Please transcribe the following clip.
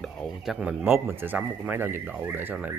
Độ. Chắc mình mốt mình sẽ sắm một cái máy đo nhiệt độ để sau này.